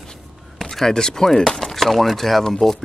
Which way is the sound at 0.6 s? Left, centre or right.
Centre.